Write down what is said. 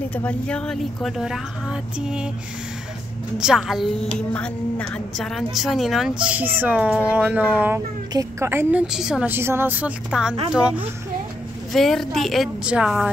I tovaglioli colorati, gialli, mannaggia, arancioni non ci sono. Che non ci sono, ci sono soltanto verdi e gialli.